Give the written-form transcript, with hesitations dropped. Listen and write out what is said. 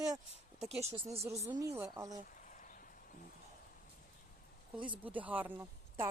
Таке щось незрозуміле, але колись буде гарно. Так.